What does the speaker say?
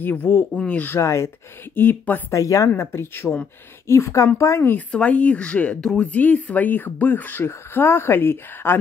Его унижает. И постоянно причем. И в компании своих же друзей, своих бывших хахалей.